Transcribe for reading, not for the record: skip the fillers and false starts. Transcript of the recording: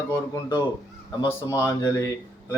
కోరుకుంటూ నమస్సుమాంజలి.